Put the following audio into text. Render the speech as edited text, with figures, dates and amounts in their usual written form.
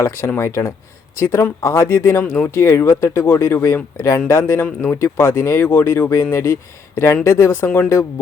കളക്ഷനുമായിട്ടാണ്. ചിത്രം ആദ്യ ദിനം 178 കോടി രൂപയും രണ്ടാം ദിനം 117 കോടി രൂപയും നേടി 2 ദിവസം കൊണ്ട്.